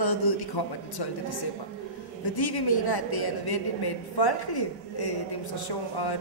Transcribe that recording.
Ved, de kommer den 12. december. Fordi vi mener, at det er nødvendigt med en folkelig demonstration og